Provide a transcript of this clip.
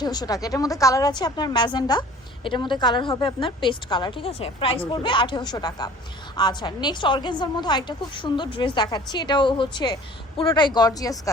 1800 টাকা। এটার মধ্যে কালার আছে আপনার ম্যাজেন্ডা, এটার মধ্যে কালার হবে আপনার পেস্ট কালার, ঠিক আছে? প্রাইস পড়বে 1800 টাকা। আচ্ছা, নেক্সট অর্গেনজার মধ্যে আরেকটা খুব সুন্দর ড্রেস দেখাচ্ছি, এটাও হচ্ছে পুরোটাই গর্জিয়াস।